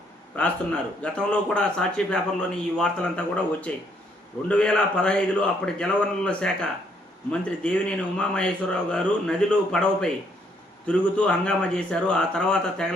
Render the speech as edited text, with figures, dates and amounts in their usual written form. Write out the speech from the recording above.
రాస్తున్నారు. గతంలో కూడా సాక్షి పేపర్లోని ఈ వార్తలంతా కూడా వచ్చాయి. 2015లో అప్పటి జలవనరుల శాఖ మంత్రి దేవినేని ఉమామహేశ్వరరావు గారు నదిలో పడవపై తిరుగుతూ హంగామా చేశారు. ఆ తర్వాత.